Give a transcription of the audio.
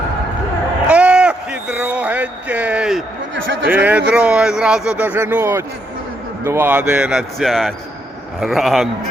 Ох, і другенький! І другий зразу доженуть. 2-11. Грант.